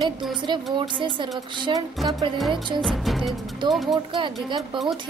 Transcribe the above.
दूसरे वोट से सर्वेक्षण का प्रतिनिधि चुन सकते थे। दो वोट का अधिकार बहुत।